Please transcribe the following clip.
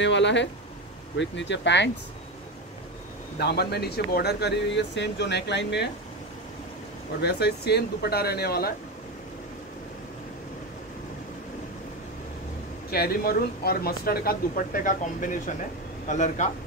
वाला है विथ नीचे पैंट्स, दामन में नीचे बॉर्डर करी हुई है सेम जो नेक लाइन में है, और वैसा ही सेम दुपट्टा रहने वाला है। चेरी मरून और मस्टर्ड का दुपट्टे का कॉम्बिनेशन है कलर का।